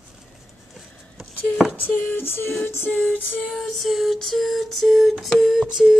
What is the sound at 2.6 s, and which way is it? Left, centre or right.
Music, left.